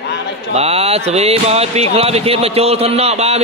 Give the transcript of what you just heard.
បាទ សវីមកឲ្យពីខ្លោចវិឃាតមកចូលធនណបាទ។